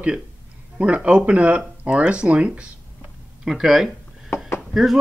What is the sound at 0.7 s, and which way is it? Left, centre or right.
Speech, right.